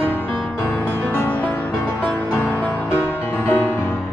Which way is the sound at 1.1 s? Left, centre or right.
Left.